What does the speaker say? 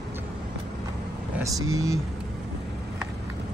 SE.